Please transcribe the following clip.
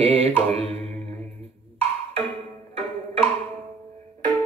Cùng.